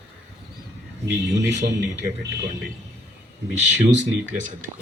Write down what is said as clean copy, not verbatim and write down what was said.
మీ uniform నీట్గా పెట్టుకోండి, మీ shoes నీట్గా సర్దుకోండి.